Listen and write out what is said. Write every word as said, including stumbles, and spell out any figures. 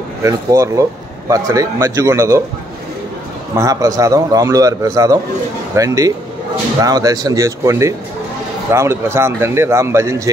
రెండు కూరలు, పచ్చడి, మజ్జిగ ఉండదు. మహాప్రసాదం, రాముల వారి ప్రసాదం. రండి, రామ దర్శనం చేసుకోండి, రాముడి ప్రసాదం తినండి, రామ భజన చేయండి.